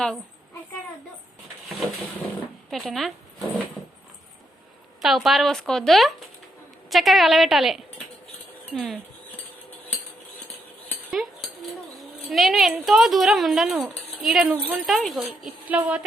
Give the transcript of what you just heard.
తాగు. పెట్టనా? తాగు, పారబోసుకోవద్దు, చక్కెర కలబెట్టాలి. నేను ఎంతో దూరం ఉండను, ఈడ నువ్వుంటావు. ఇగో ఇట్లా పోతే.